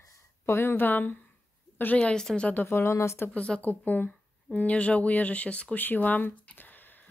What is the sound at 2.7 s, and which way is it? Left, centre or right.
Speech, left.